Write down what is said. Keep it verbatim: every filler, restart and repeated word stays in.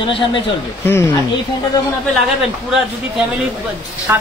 সামনে চলবে। আর এই ফ্যানটা যখন আপনি লাগাবেন, পুরো যদি ফ্যামিলি সাত।